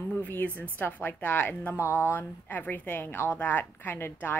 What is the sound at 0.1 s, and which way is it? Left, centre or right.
A woman's voice, left.